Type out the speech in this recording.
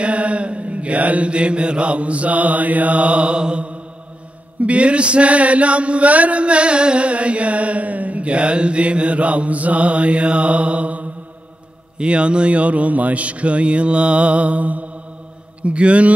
Geldim Ravza'ya, bir selam vermeye geldim Ravza'ya. Yanıyorum aşkıyla. Gün.